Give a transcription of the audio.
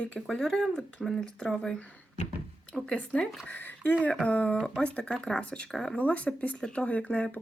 Які кольори, от у мене літровий окисник і ось така красочка. Волосся після того, як нею